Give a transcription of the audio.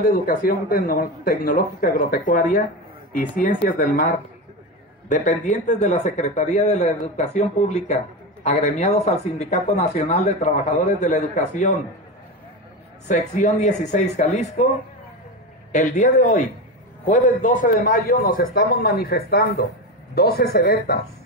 De Educación Tecnológica Agropecuaria y Ciencias del Mar, dependientes de la Secretaría de la Educación Pública, agremiados al Sindicato Nacional de Trabajadores de la Educación, Sección 16 Jalisco, el día de hoy, jueves 12 de mayo, nos estamos manifestando 12 cebetas.